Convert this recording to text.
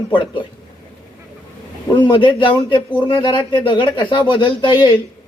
पडतोय, म्हणून मध्येच जाऊन ते पूर्ण दरात ते दगड कसा बदलता येईल.